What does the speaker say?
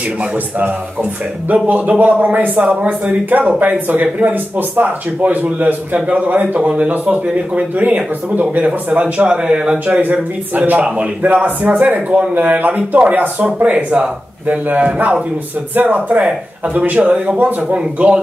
Firma questa conferma. Dopo la promessa di Riccardo, penso che prima di spostarci poi sul campionato cadetto con il nostro ospite Mirko Venturini, a questo punto conviene forse lanciare i servizi della massima serie con la vittoria a sorpresa del Nautilus 0-3 a domicilio dell'Atletico Ponza con gol.